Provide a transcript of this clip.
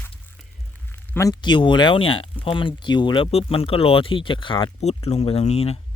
มันกิ่วแล้วเนี่ยพอมันกิ่วแล้วปุ๊บมันก็รอที่จะขาดปุ๊ดลงไปตรงนี้นะ